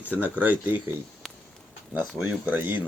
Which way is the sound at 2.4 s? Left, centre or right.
Right.